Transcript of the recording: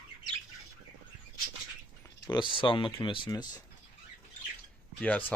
Burası salma kümesimiz. Diğer